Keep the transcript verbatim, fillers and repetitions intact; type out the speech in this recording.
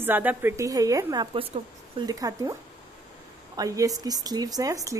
ज़्यादा प्रिटी है ये। मैं आपको इसको फुल दिखाती हूँ। और ये इसकी स्लीव्स हैं, स्लीव।